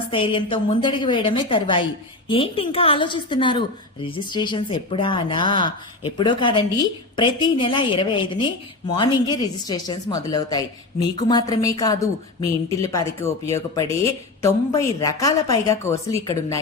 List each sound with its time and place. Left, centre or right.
0.1 s a woman's voice: centre